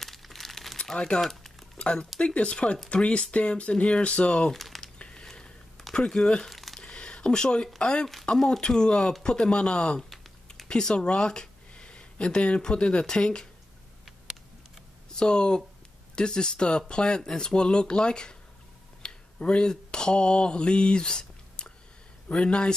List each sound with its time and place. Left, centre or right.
0.0 s crumpling: centre
0.9 s speech: centre
1.2 s a sound: centre
1.8 s speech: centre
4.5 s a sound: centre
4.9 s a sound: centre
6.5 s crumpling: centre
6.8 s a sound: centre
7.8 s speech: centre
10.0 s typing: centre
10.7 s speech: centre
15.1 s speech: centre
19.0 s mantra: centre
22.3 s speech: centre